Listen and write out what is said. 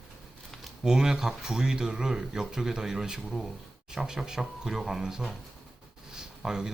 몸의 각 부위들을 옆쪽에다 이런 식으로 샥샥샥 그려가면서, 아, 여기.